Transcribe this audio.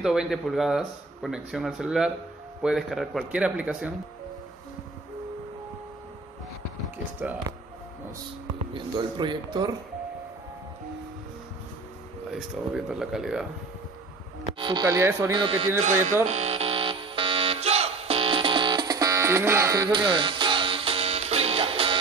120 pulgadas, conexión al celular, puede descargar cualquier aplicación. Aquí estamos viendo el proyector. Ahí estamos viendo la calidad. Su calidad de sonido que tiene el proyector. Tiene un sonido.